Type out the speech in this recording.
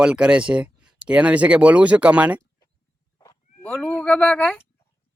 Call કરે છે કે એના વિશે કઈ બોલવું છે કમાને? બોલવું કે બા કાંઈ?